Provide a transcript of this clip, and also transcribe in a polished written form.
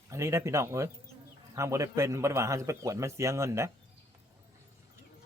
อันนี้ได้พี่น้องเอ้ย เฮาบ่ได้เป็นบ่ได้ว่าเฮาสิไปกวดมันเสียเงินนะ